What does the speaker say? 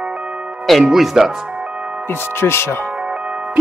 And who is that? It's Trisha.